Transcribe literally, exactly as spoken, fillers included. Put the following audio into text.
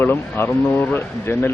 അറുന്നൂറ് ജനൽ.